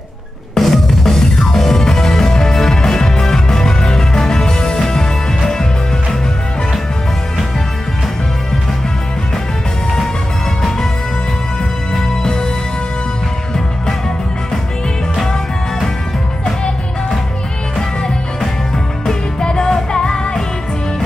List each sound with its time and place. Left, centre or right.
0.6 s music: centre
12.1 s music: left
19.4 s music: left